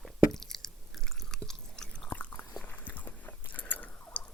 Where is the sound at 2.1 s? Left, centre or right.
Left.